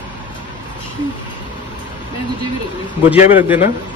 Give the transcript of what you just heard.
मैं गुजिया भी रख गुजिया भी रख देना।